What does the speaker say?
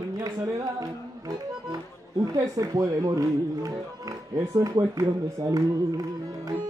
Doña Soledad, usted se puede morir, eso es cuestión de salud.